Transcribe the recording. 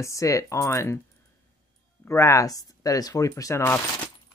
Sit on grass that is 40% off.